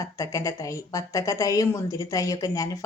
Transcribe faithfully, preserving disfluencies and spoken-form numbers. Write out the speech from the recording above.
വത്തക്കന്റെ തൈ, വത്തക്ക തൈയും മുന്തിരി തൈയൊക്കെ ഞാൻ.